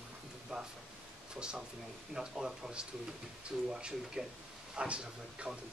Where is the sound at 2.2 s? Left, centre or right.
Centre.